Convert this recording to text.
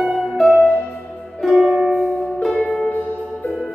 (no speech)